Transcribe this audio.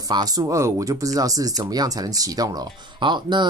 法术2我就不知道是怎么样才能启动了。好，那。